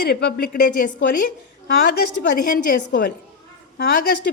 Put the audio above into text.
Republic day చేసుకోవాలి. August 15 చేసుకోవాలి. August.